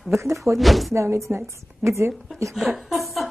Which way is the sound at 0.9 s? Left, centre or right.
Right.